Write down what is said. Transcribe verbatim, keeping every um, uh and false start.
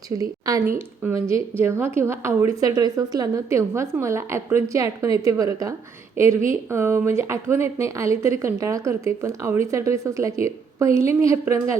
Actually. आणि म्हणजे जेव्हा केव्हा आवडीचा ड्रेस असला ना, तेव्हाच मला ॲप्रनची आठवण येते बरं का. एरवी म्हणजे आठवण येत नाही, आली तरी कंटाळा करते, पण आवडीचा ड्रेस असला की पहिले मी ॲप्रन घालते.